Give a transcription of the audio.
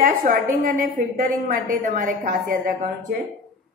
આ સોર્ટિંગ અને ફિલ્ટરિંગ માટે તમારે ખાસ યાદ રાખવાનું છે.